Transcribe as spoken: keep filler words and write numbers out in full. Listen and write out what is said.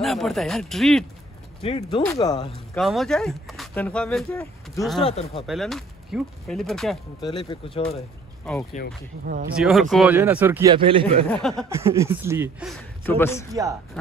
ना पड़ता है यार, ट्रीट। ट्रीट दूंगा, काम हो जाए, तनख्वाह मिल जाए। दूसरा तनख्वाह, पहला नहीं। क्यों, पहले पर क्या? पहले पे कुछ और है। ओके ओके, हाँ, किसी और को जो है ना सुर किया पहले पर, इसलिए तो बस। किया।